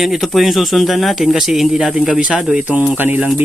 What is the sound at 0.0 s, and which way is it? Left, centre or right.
Speech, centre.